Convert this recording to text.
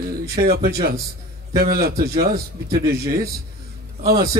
Şey yapacağız, temel atacağız, bitireceğiz. Ama